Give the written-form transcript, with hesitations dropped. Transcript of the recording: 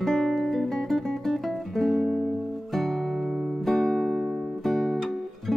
(no speech)